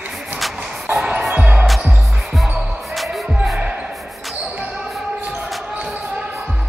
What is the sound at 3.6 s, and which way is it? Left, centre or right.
Basketball bounce, right.